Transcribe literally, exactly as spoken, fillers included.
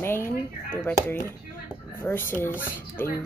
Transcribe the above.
Main three by three versus the.